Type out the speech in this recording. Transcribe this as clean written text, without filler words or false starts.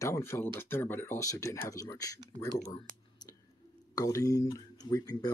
That one felt a little bit thinner, but it also didn't have as much wiggle room. Goldine, Weeping